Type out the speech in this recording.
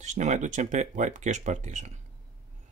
Și ne mai ducem pe Wipe Cache Partition.